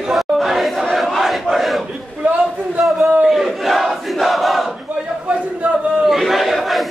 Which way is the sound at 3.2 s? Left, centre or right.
Centre.